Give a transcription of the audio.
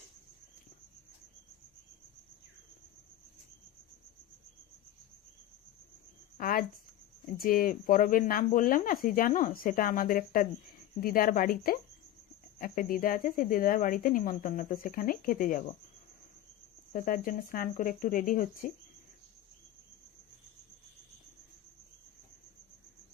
আজ যে পরবের নাম বললাম না, সে জানো, সেটা আমাদের একটা দিদার বাড়িতে, একটা দিদা আছে, সেই দিদার বাড়িতে নিমন্ত্রণ, তো সেখানেই খেতে যাব। তো তার জন্য স্নান করে একটু রেডি হচ্ছি।